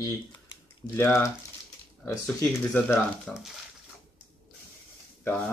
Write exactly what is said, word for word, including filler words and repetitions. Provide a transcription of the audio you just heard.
И для сухих дезодорантов. Так.